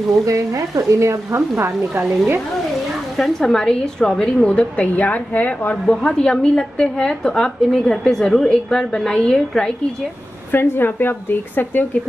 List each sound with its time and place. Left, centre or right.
0.2 s a woman's voice: right
3.2 s a woman's voice: centre; by 5.8 s left
5.9 s a woman's voice: centre
10.5 s a woman's voice: left